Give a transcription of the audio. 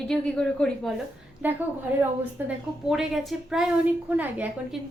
Video কী করে করি বলো? দেখো ঘরের অবস্থা দেখো, পড়ে গেছে প্রায় অনেকক্ষণ আগে, এখন কিন্তু।